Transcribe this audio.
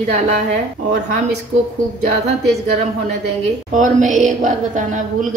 डाला है और हम इसको खूब ज़्यादा तेज गर्म होने देंगे। और मैं एक बात बताना भूल।